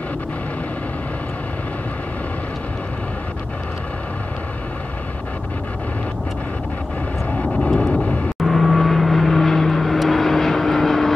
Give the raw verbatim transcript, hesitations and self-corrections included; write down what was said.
(no speech)